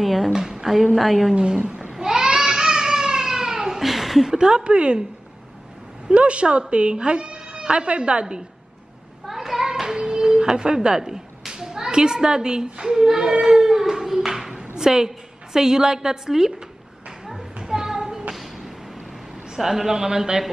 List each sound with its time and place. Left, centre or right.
0.0 s a woman's voice: centre
0.3 s a woman's voice: centre
2.0 s cat: centre
3.5 s laughter: centre
4.3 s speech: right
6.0 s a woman's voice: right
9.3 s a sound: centre
9.7 s a sound: centre
13.0 s speech: centre
17.6 s a sound: centre
19.5 s speech: centre